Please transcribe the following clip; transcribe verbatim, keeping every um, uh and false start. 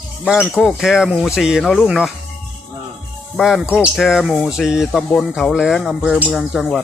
บ้านโคกแคหมู่สี่เนาะลุงเนาะ บ้านโคกแคหมู่สี่ตำบลเขาแหลงอำเภอเมืองจังหวัด